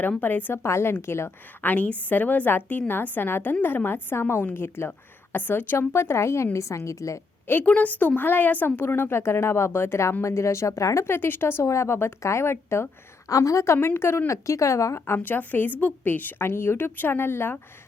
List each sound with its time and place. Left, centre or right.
0.2 s a woman's voice: left
0.6 s a woman's voice: left
1.6 s a woman's voice: left
5.9 s a woman's voice: left
7.4 s a woman's voice: left
11.1 s a woman's voice: left
13.2 s a woman's voice: left
13.7 s a woman's voice: left
14.4 s a woman's voice: left
14.9 s a woman's voice: left